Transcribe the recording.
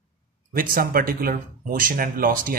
with some particular motion and velocity.